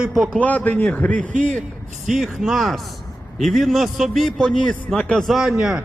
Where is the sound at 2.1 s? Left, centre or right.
Centre.